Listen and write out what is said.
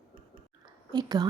ఇక.